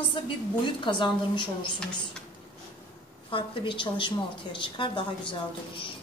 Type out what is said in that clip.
Bir boyut kazandırmış olursunuz. Farklı bir çalışma ortaya çıkar, daha güzel durur.